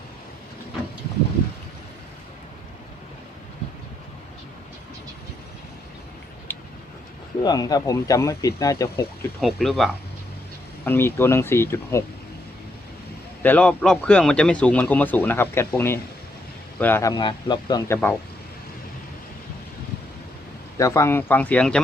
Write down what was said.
เครื่องถ้าผมจำไม่ผิดน่าจะ 6.6 หรือเปล่า มันมีตัวหนึ่ง4.6 แต่รอบเครื่องมันจะไม่สูงเหมือนโคมาสุนะครับ แคทพวกนี้ เวลาทำงานรอบเครื่องจะเบา แต่ฟังเสียงจะ